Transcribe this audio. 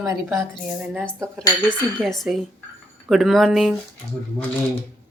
મારી ભાખરી હવે નાસ્તો કરવા બેસી ગયા છે. Good morning. Good morning.